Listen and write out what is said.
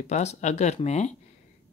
पास अगर मैं।